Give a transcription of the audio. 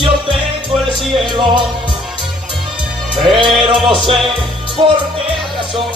Yo tengo el cielo, pero no sé por qué razón.